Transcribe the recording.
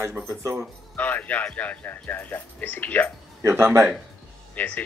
Mais de uma pessoa? Ah, já. Esse aqui já. Eu também. Esse.